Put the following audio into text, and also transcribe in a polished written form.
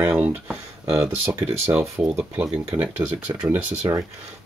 Around the socket itself or the plug-in connectors, etc. necessary.